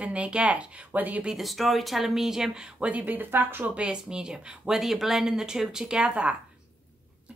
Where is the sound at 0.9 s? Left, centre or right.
Right.